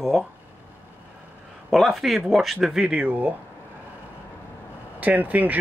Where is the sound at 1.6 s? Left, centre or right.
Centre.